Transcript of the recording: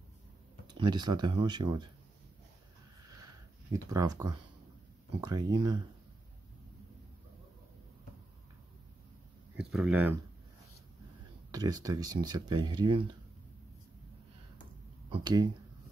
Надіслати гроші, от. Відправка. Україна. Відправляємо 385 гривень. Окей.